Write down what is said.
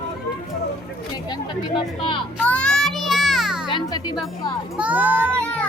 Ganpati Bappa, Ganpati Bappa.